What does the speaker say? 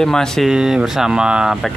Masih bersama.